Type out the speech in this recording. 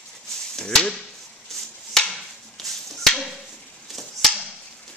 Hup.